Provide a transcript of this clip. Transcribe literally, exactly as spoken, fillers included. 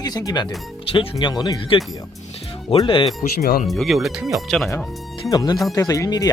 생기면 안 돼요. 제일 중요한 거는 유격이에요. 원래 보시면 여기 원래 틈이 없잖아요. 틈이 없는 상태에서 일 밀리미터.